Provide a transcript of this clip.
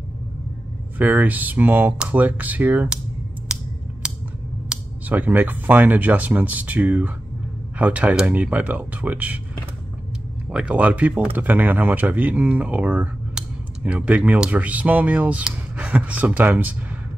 Very small clicks here, so I can make fine adjustments to how tight I need my belt, which, like a lot of people, depending on how much I've eaten or, you know, big meals versus small meals, sometimes